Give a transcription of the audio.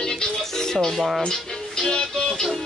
So bomb.